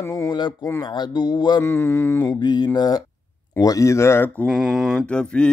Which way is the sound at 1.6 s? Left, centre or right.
Left.